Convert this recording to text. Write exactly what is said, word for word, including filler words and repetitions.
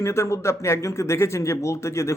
নেতার মধ্যে আপনি একজনকে দেখেছেন যে বলতে যে।